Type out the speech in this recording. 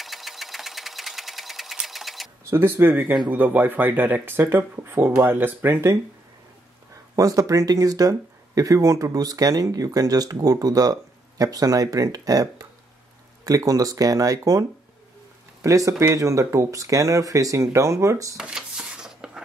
So this way we can do the Wi-Fi direct setup for wireless printing. Once the printing is done, if you want to do scanning, you can just go to the Epson iPrint app, click on the scan icon, place a page on the top scanner facing downwards.